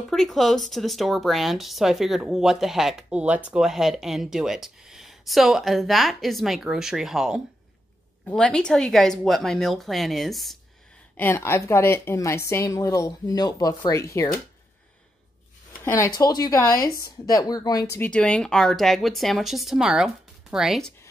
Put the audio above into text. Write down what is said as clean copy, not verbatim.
Pretty close to the store brand, so I figured, what the heck, let's go ahead and do it. So that is my grocery haul. Let me tell you guys what my meal plan is. And I've got it in my same little notebook right here. And I told you guys that we're going to be doing our Dagwood sandwiches tomorrow, right?